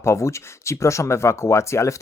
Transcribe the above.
Powódź, ci proszą o ewakuację, ale w